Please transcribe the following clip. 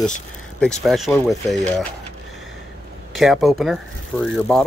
This big spatula with a cap opener for your bottle.